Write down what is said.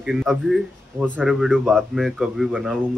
लेकिन अभी बहुत सारे वीडियो बाद में कभी बना लूँगा।